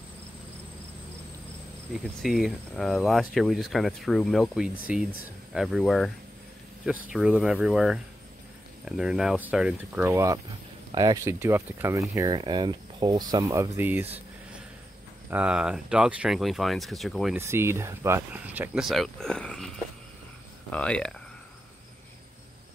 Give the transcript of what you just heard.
You can see last year we just kind of threw milkweed seeds everywhere. Just threw them everywhere, and they're now starting to grow up. I actually do have to come in here and pull some of these dog strangling vines because they're going to seed, but check this out. Oh yeah.